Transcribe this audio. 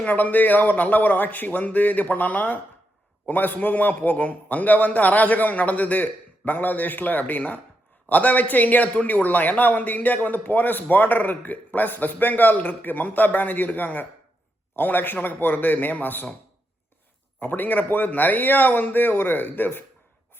நடந்து ஏதாவது ஒரு நல்ல ஒரு ஆட்சி வந்து இது பண்ணான்னா ஒரு மாதிரி சுமூகமாக போகும். அங்கே வந்து அராஜகம் நடந்தது பங்களாதேஷில் அப்படின்னா அதை வச்சு இந்தியாவில் தூண்டி விடலாம். ஏன்னா வந்து இந்தியாவுக்கு வந்து போரஸ் பார்டர் இருக்குது, ப்ளஸ் வெஸ்ட் பெங்கால் இருக்குது, மம்தா பானர்ஜி இருக்காங்க, அவங்க எலெக்ஷன் நடக்க போகிறது மே மாதம். அப்படிங்கிற போது நிறையா வந்து ஒரு இது.